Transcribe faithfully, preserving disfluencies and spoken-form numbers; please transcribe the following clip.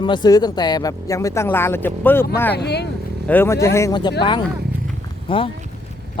มาซื้อตั้งแต่แบบยังไม่ตั้งร้านเราจะปลื้มมาก เออ มันจะเฮงมันจะปัง ฮะ